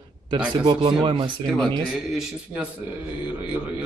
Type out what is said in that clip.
Tarsi buvo planuojamas renginys. Tai va, tai iš esmės ir.